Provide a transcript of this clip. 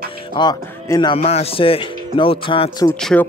Are in our mindset, no time to trip.